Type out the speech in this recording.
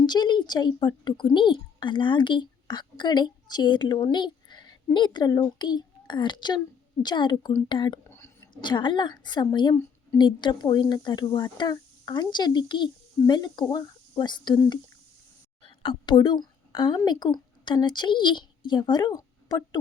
అంజలి చేయి పట్టుకుని అలాగే అక్కడే చైర్లోనే నిద్రలోకి అర్జున్ జారుకుంటాడు. చాలా సమయం నిద్రపోయిన తరువాత అంజలికి మెలకువ వస్తుంది. అప్పుడు ఆమెకు తన చెయ్యి ఎవరో పట్టు.